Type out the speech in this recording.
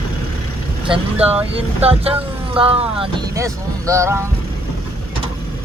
ಚಂದ ಇಂತ ಚಂದ ನೀನೇ ಸುಂದರ.